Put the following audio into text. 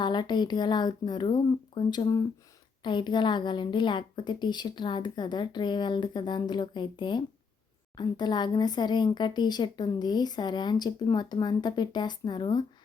చాలా టైట్గా లాగుతున్నారు. కొంచెం టైట్గా లాగాలండి, లేకపోతే టీషర్ట్ రాదు కదా, ట్రే వెళ్ళదు కదా అందులోకి అయితే. అంత లాగినా సరే ఇంకా టీషర్ట్ ఉంది. సరే అని చెప్పి మొత్తం అంతా పెట్టేస్తున్నారు.